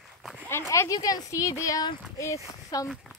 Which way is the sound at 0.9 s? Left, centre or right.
Left.